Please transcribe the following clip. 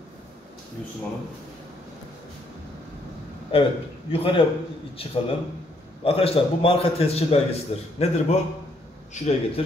Gülsüm Hanım. Evet, yukarıya çıkalım. Arkadaşlar bu marka tescil belgesidir. Nedir bu? Şuraya getir.